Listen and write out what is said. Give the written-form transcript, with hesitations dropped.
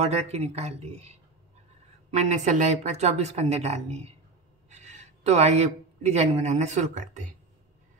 Border की निकाल ली है। मैंने सिलाई पर 24 फंदे डालनी है। तो आइए डिजाइन बनाना शुरू करते हैं।